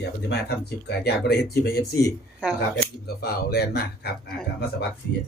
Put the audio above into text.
เพิ่นจะมาทำคลิปกับญาติบ่ได้เฮ็ดคลิปให้ FC ค่ะ นะครับแอดยิมกับฟ้าวแลนมาครับก็มาสวัสดี